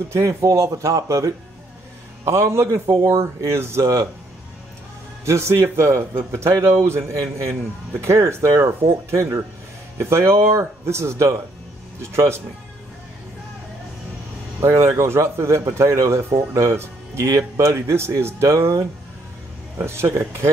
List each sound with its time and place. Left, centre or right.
0.1 s speech: right
5.2 s speech: right
6.9 s speech: right
14.8 s speech: right
17.3 s speech: right